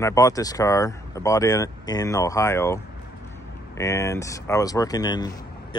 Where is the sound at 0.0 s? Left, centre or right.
Centre.